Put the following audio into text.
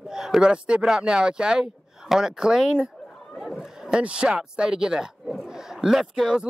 We've got to step it up now, okay? I want it clean and sharp. Stay together. Left, girls.